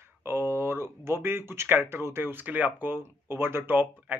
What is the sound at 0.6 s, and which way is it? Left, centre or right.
Speech, right.